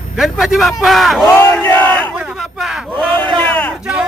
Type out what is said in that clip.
Ganpati Bappa, Ganpati Bappa.